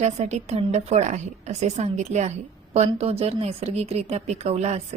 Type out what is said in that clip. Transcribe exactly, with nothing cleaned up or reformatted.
शरीरासाठी थंड फळ आहे असे सांगितले आहे, पण तो जर नैसर्गिकरित्या पिकवला असेल.